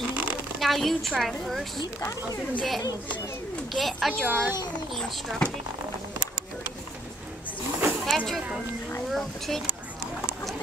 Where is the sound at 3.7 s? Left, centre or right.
Centre.